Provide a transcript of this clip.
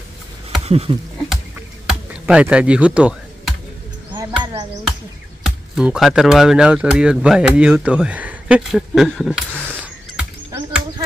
ભાઈ તાજી હું તો ભાઈ 12 વાગે ઉઠી. હું ખાતર વાવીને આવતો રહ્યો, ભાઈ હજી હું તો હોય.